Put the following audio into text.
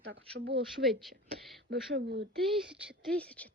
Так, щоб було швидше. Бо якщо було тисяча, тисяча,